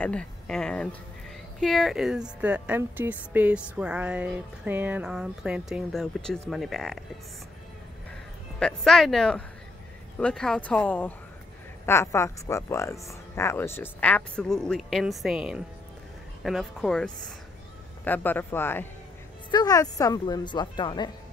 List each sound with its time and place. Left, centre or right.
0.0 s a woman's voice: centre
8.5 s a woman's voice: centre